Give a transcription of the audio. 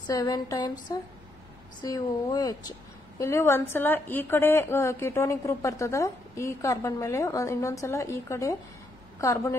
7 times COOH. ಇಲ್ಲಿ ಒಂದ್ಸಲ ಈ ಕಡೆ ಕೀಟೋನಿಕ್ ಗ್ರೂಪ್ ಬರ್ತದ ಈ ಕಾರ್ಬನ್ ಮೇಲೆ, ಇನ್ನೊಂದ್ಸಲ ಈ ಕಡೆ ಕಾರ್ಬನ್.